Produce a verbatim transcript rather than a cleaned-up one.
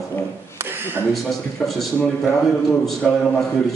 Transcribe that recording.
A my jsme se teďka přesunuli právě do toho Ruska, ale jenom na chvíli.